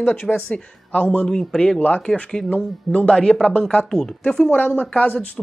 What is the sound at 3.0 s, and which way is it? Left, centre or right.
Speech, centre.